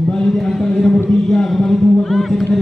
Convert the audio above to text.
Kembali diangkat lagi nomor 3, kembali dua gocekan dari.